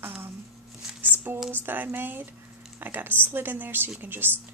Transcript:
spools that I made. I got a slit in there so you can just